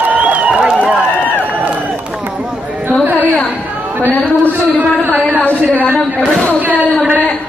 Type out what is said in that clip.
നമുക്കറിയാം, പൊന്നേട്ടനെ കുറിച്ച് ഒരുപാട് പറയേണ്ട ആവശ്യമില്ല. കാരണം എവിടെ നോക്കിയാലും നമ്മുടെ